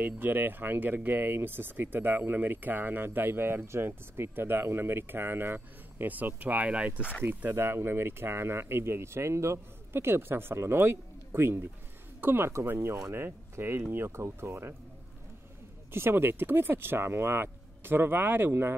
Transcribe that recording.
Leggere Hunger Games scritta da un'americana, Divergent scritta da un'americana, so Twilight scritta da un'americana e via dicendo? Perché non possiamo farlo noi? Quindi, con Marco Magnone, che è il mio coautore, ci siamo detti: come facciamo a trovare una